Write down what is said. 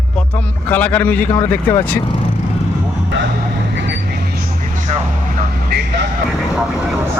প্রথম কালাকার মিউজিক আমরা দেখতে পাচ্ছি।